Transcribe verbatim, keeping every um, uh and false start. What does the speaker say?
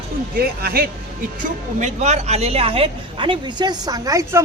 जे आहेत इच्छुक उमेदवार आलेले आहेत आणि विशेष सांगायचं.